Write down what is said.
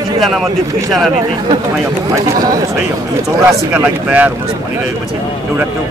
3 जना मध्ये 2 जनाले चाहिँ तपाईँ अब पार्टी बनाउनुहोस् है, हामी 84का लागि तयार हुनुहोस् भनिरहेपछि एउटा त्यो।